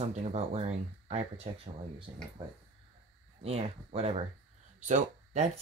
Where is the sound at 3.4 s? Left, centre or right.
Right.